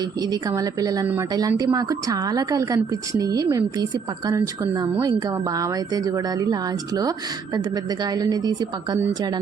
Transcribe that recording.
ఇది కమల పిల్లలు అనమాట. ఇలాంటివి మాకు చాలా కాయలు కనిపించినాయి, మేము తీసి పక్కన ఉంచుకున్నాము. ఇంకా మా బావ అయితే చూడాలి లాస్ట్లో పెద్ద పెద్ద కాయలన్నీ తీసి పక్కన ఉంచాడు.